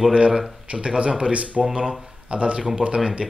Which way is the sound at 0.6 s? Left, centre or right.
Right.